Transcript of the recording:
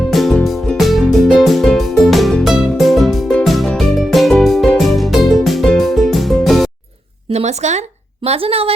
नमस्कार, माझं नाव आहे.